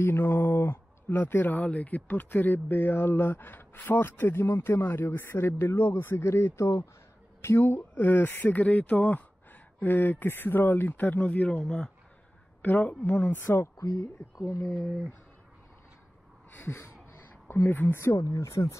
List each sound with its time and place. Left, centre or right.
0.0 s speech: left; by 11.9 s centre
12.6 s a woman's voice: left
13.4 s speech: left
14.3 s speech: left
16.5 s speech: left
18.1 s speech: left